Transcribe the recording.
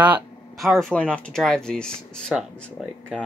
Not powerful enough to drive these subs. Like,